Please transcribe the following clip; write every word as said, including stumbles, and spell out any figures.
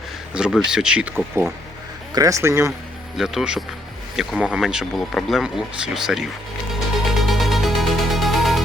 Зробив все чітко по кресленням, для того, щоб якомога менше було проблем у слюсарів.